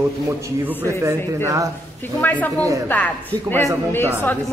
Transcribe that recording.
Outro motivo, preferem treinar. Fico mais à vontade. Fico mais à vontade. Só de